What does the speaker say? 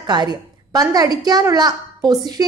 കാര്യം. പന്തടിക്കാനുള്ള പൊസിഷൻ.